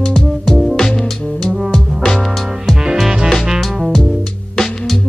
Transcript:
(no speech)